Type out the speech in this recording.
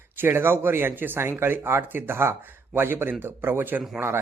चेडगावकर यांचे सायंकाळी 8 ते 10 वाजेपर्यंत प्रवचन होणार आहे.